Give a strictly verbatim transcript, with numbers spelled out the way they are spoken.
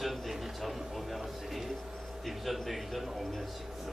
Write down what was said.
되기 전 오메가삼, division 되기 전 오메가육.